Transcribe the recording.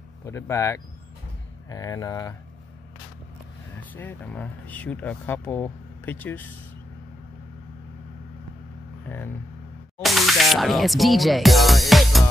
Put it back, and that's it. I'm gonna shoot a couple pictures and only that Sorry ass DJ. Is